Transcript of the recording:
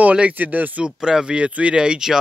O lecție de supraviețuire aici.